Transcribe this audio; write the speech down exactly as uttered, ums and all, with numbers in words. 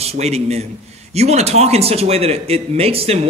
Persuading men. You want to talk in such a way that it, it makes them